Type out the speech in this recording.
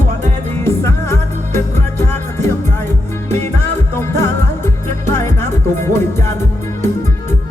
แดนอีสานเป็นราชากระเทียมไทยมีน้ำตกท่าไหลเรียกใต้น้ำตกห้วยจันทร์